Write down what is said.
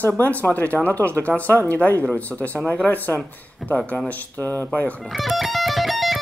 Bend, смотрите, она тоже до конца не доигрывается. То есть она играется... Так, значит, поехали.